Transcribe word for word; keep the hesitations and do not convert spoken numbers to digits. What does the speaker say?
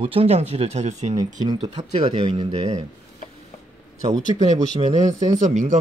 도청 장치를 찾을 수 있는 기능도 탑재가 되어 있는데, 자, 우측편에 보시면은 센서 민감.